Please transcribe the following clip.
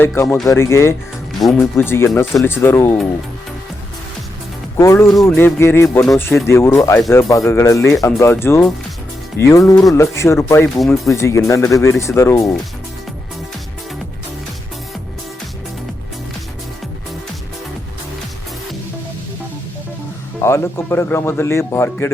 ಕಾಮಗಾರಿಗೆ ಭೂಮಿ ಪೂಜೆಯನ್ನು ಸಲ್ಲಿಸಿದರು. ಕೋಳೂರು, ನೇವಗೇರಿ, ಬನೋಶಿ, ದೇವರು ಆಯ್ದ ಭಾಗಗಳಲ್ಲಿ ಅಂದಾಜು 700 ಲಕ್ಷ ರೂಪಾಯಿ ಭೂಮಿ ಪೂಜೆಯನ್ನು ನೆರವೇರಿಸಿದರು. ಆಲಕೊಪ್ಪರ ಗ್ರಾಮದಲ್ಲಿ ಬಾರ್ಕೇಡ್.